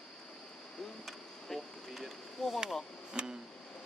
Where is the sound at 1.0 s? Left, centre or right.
Centre.